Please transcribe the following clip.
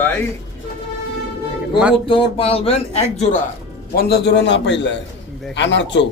ভাই কবুতর পালবেন এক জোড়া, 50 জোড়া না পাইলে আনার চোখ।